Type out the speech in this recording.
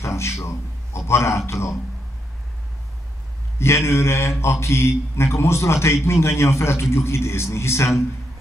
Társra, a barátra, Jenőre, akinek a mozdulatait mindannyian fel tudjuk idézni, hiszen